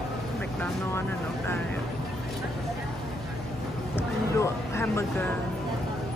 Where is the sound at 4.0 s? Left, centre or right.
Centre.